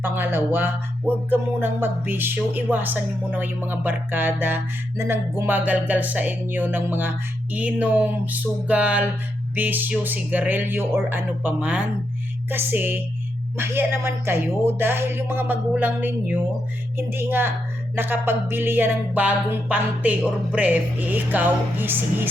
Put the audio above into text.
Pangalawa, huwag ka munang magbisyo, iwasan niyo muna yung mga barkada na nang gumagalgal sa inyo ng mga inom, sugal, bisyo, sigarilyo, or ano paman. Kasi mahiya naman kayo dahil yung mga magulang ninyo hindi nga nakapagbili yan ng bagong panty or brief, eh ikaw, easy-easy.